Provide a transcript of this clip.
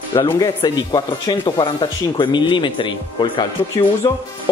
La lunghezza è di 445 mm col calcio chiuso,